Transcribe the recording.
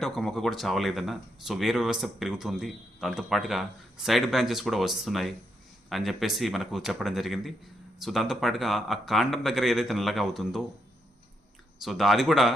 ఒక మొక్క కూడా చావలేదన్న. సో వేరు వ్యవస్థ పెరుగుతుంది, దాంతోపాటుగా సైడ్ బ్రాంచెస్ కూడా వస్తున్నాయి అని చెప్పేసి మనకు చెప్పడం జరిగింది. సో దాంతోపాటుగా ఆ కాండం దగ్గర ఏదైతే నల్లగా అవుతుందో సో అది కూడా.